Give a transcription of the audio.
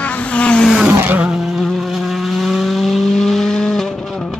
(no speech)